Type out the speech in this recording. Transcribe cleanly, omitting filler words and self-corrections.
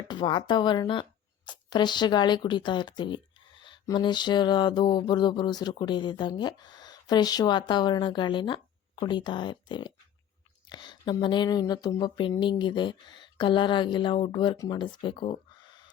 But ವಾತಾವರಣ fresh ಗಾಳಿ ಕುಡಿತಾ ಇರ್ತೀವಿ. ಮನುಷ್ಯರು ಅದು ಒಬ್ರದ್ದೊಬ್ರು ಉಸಿರು ಕುಡಿದಿದ್ದಂಗೆ ಫ್ರೆಶ್ ವಾತಾವರಣ ಗಾಳಿನ ಕುಡಿತಾ ಇರ್ತೀವಿ. ನಮ್ಮ ಮನೇನು ಇನ್ನೂ ತುಂಬ ಪೆಂಡಿಂಗ್ ಇದೆ, ಕಲರ್ ಆಗಿಲ್ಲ, ವುಡ್ ವರ್ಕ್ ಮಾಡಿಸ್ಬೇಕು.